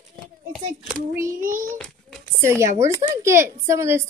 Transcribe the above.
It's like creamy. So yeah, we're just gonna get some of this.